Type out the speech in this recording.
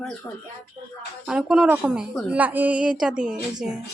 মানে কোনো রকমে এইটা দিয়ে, এই যে।